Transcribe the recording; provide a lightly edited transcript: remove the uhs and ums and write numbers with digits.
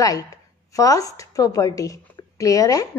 Right, first property clear है।